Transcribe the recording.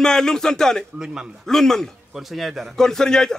Maay lu mu santaane. Luñ man la. Luñ man la. Kon sëñ Aydara. Kon sëriñ Aydara.